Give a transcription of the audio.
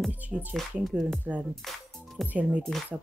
İçki içerken görüntülerini sosyal medya hesabı.